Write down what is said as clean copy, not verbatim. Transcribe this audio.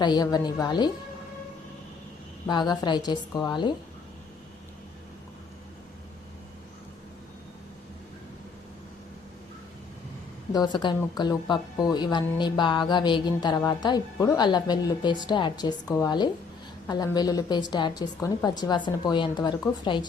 Fry అవ్వనివ్వాలి. బాగా fry చేసుకోవాలి. దోసకాయ ముక్కలు, పప్పు ఇవన్నీ బాగా వేగిన తర్వాత ఇప్పుడు అల్లం వెల్లుల్లి పేస్ట్ యాడ్ చేసుకోవాలి. అల్లం వెల్లుల్లి పేస్ట్ యాడ్ చేసుకొని పచ్చివాసన పోయేంత వరకు ఫ్రై.